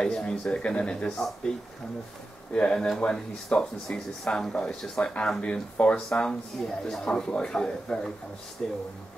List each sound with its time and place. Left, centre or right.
0.0 s speech: centre
2.5 s speech: centre